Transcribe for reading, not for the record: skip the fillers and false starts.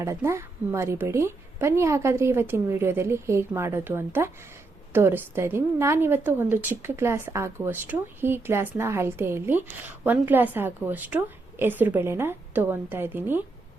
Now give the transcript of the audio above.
ಮಾಡೋದನ್ನ ಮರಿಬೇಡಿ. ಬನ್ನಿ ಹಾಗಾದರೆ ಇವತ್ತಿನ ವಿಡಿಯೋದಲ್ಲಿ ಹೇಗೆ ಮಾಡೋದು ಅಂತ ತೋರಿಸ್ತಾ ಇದ್ದೀನಿ. ನಾನಿವತ್ತು ಒಂದು ಚಿಕ್ಕ ಗ್ಲಾಸ್ ಆಗುವಷ್ಟು, ಈ ಗ್ಲಾಸ್ನ ಅಳತೆಯಲ್ಲಿ ಒಂದು ಗ್ಲಾಸ್ ಆಗುವಷ್ಟು ಹೆಸರುಬೇಳೆನ ತೊಗೊತಾ ಇದ್ದೀನಿ.